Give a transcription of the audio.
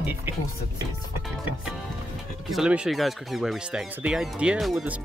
Of course it says fucking. So let me show you guys quickly where we're staying. So the idea with this